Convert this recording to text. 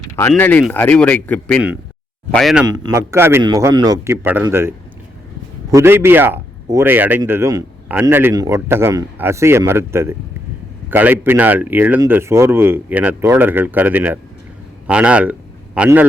அண்ணலின் அறிவுரைக்கு பின் பயணம் மக்காவின் முகம் நோக்கி படர்ந்தது. ஹுதைபியா ஊரை அடைந்ததும் அண்ணலின் ஒட்டகம் அசைய மறுத்தது. களைப்பினால் எழுந்த சோர்வு என தோழர்கள் கருதினர். ஆனால் அண்ணல்.